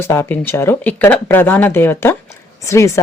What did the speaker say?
స్థాపించారు. ఇక్కడ ప్రధాన దేవత శ్రీ.